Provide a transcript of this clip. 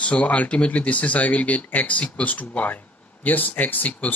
So ultimately this is I will get x equals to y. Yes, x equals